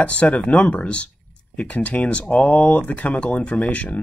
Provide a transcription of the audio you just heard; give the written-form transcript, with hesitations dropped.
That set of numbers, it contains all of the chemical information.